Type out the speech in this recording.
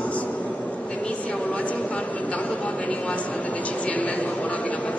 Demisia o luați în calcul dacă va veni o astfel de decizie nefavorabilă pentru